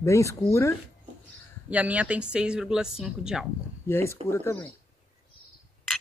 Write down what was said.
Bem escura. E a minha tem 6,5 de álcool. E é escura também.